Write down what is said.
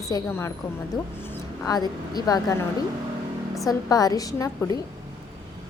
ಈಸಿಯಾಗಿ ಮಾಡ್ಕೊಬೋದು. ಅದಕ್ಕೆ ಇವಾಗ ನೋಡಿ, ಸ್ವಲ್ಪ ಅರಿಶಿನ ಪುಡಿ.